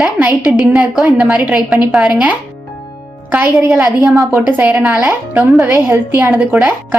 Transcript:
Night டின்னருக்கோ இந்த மாதிரி try பண்ணி பாருங்க. காய்கறிகள் அதிகமாக போட்டு செய்யறனால ரொம்பவே ஹெல்த்தியானது கூட.